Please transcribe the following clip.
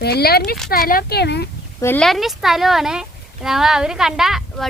വെല്ലവരുടെ സ്ഥലമൊക്കെയാണ്, വെല്ലവരുടെ സ്ഥലമാണ്. നമ്മൾ അവർ കണ്ട.